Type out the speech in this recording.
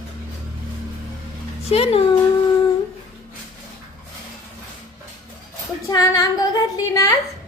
शनू, खूप छान आंघोळ घातली ना आज.